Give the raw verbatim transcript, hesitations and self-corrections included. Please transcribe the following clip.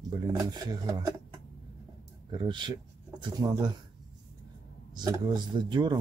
Блин, нафига. Короче, тут надо за гвоздодером.